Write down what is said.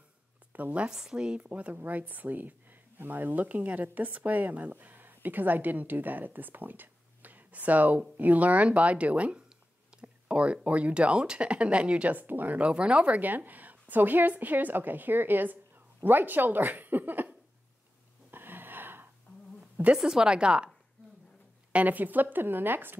The left sleeve or the right sleeve? Am I looking at it this way? Because I didn't do that at this point. So you learn by doing, or you don't, and then you just learn it over and over again. So here is right shoulder. This is what I got. And if you flip to the next